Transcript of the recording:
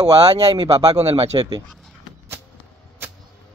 Guadaña y mi papá con el machete.